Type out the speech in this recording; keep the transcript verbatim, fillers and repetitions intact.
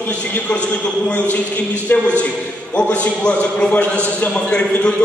Лікарської допомоги у сільській місцевості в області була запроваджена система перепідготовки.